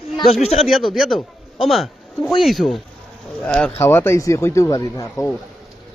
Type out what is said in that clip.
10-20 টাকা দিয়া দাও, দিয়া দাও। ও মা, তুমি কই আইছো? আর খাওয়াত আইছি, কইতেও পারি না, কও।